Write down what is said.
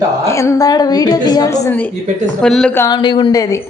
ఇందాడ video తీయాల్సింది, full కామెడీగా ఉండేది.